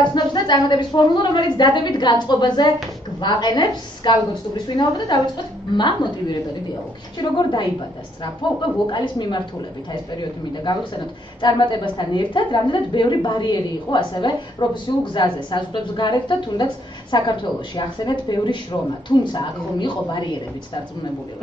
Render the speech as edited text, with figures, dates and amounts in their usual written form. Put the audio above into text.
გაცნობს და წარმატების ფორმულა, რომელიც დადებით განწყობაზე გვაყენებს. გავიგოთ სტუმრის ვინაობა და დავიწყოთ მამოტივირებელი დიალოგი. როგორ დაიბადა სწრაფვა უკვე ვოკალის მიმართულებით, აი ეს პერიოდი მინდა გავიხსენოთ წარმატებასთან ერთად, რამდენად ბევრი ბარიერი იყო ასევე პროფესიულ გზაზე, საზღვრებს გარეთ და თუნდაც საქართველოში. ახსენეთ ბევრი შრომა, თუმცა აქ ხომ იყო ბარიერებიც დარწმუნებული ვარ.